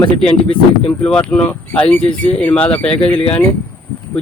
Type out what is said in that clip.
City NTPC chemical వాటర్ను ఆదించేసి ఈయన మీద ప్యాకేజీలు కానీ.